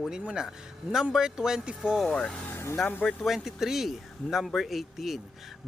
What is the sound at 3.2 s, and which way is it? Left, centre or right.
Speech, centre.